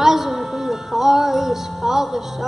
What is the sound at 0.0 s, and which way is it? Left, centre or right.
Music, centre.